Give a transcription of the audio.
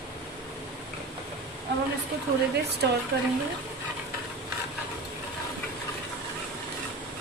अब हम इसको थोड़ी देर स्टर करेंगे।